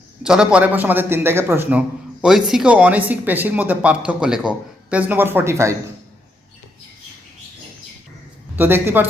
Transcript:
চলো পরের প্রশ্ন, আমাদের 3 দাগের প্রশ্ন, ঐচ্ছিক ও অনৈচ্ছিক পেশির মধ্যে পার্থক্য লেখো, পেজ নম্বর 45। তো দেখতে পাচ্ছ।